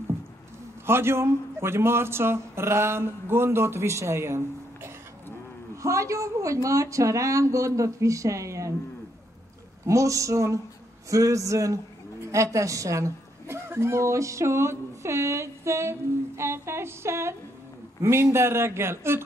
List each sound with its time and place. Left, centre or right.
0.8 s a woman's voice: right
9.8 s a woman's voice: right